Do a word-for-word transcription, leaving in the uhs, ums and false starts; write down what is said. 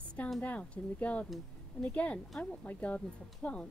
Stand out in the garden. And again, I want my garden for plants.